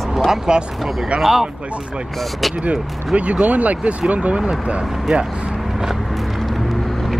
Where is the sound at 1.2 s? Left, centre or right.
Centre.